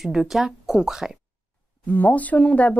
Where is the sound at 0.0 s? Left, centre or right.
Centre.